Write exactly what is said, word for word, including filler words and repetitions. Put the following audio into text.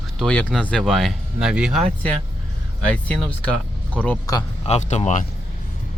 Хто як називає. Навігація, айсіновська коробка автомат.